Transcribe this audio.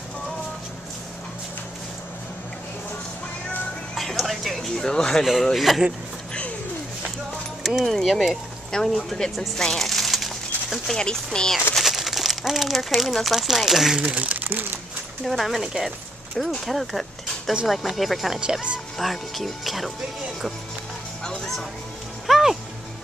I don't know what I'm doing. You know, I don't know either. Mmm, yummy. Now we need to get some snacks. Some fatty snacks. Oh yeah, you were craving those last night. I wonder what I'm gonna get. Ooh, kettle cooked. Those are like my favorite kind of chips. Barbecue kettle cooked. I love this song. Hi!